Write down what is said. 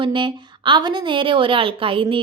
മുന്നേ അവന് നേരെ ഒരാൾ കൈ.